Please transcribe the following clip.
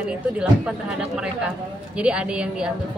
Itu dilakukan terhadap mereka. Jadi ada yang diambil.